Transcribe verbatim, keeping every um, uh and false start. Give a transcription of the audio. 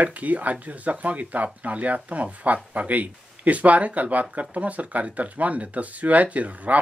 लड़की अज जख्मा की ताप नालिया तमा वफात पा गई। इस बारे गलबात करते सरकारी तर्जमान ने दस्सेआ जे।